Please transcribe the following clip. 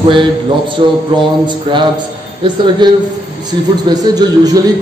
Squid, lobster, prawns, crabs, इस तरह के सी फूड्स बेचते हैं जो यूजुअली।